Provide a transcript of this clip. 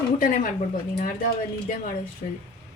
ಊಟನೇ ಮಾಡ್ಬಿಡ್ಬೋದು ನೀನು ಅರ್ಧ ಅವರ್ ನಿದ್ದೆ ಮಾಡೋಷ್ಟರಲ್ಲಿ.